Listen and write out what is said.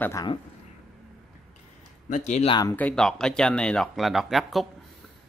Là thẳng. Nó chỉ làm cái đọt ở trên này, đọt là đọt gấp khúc.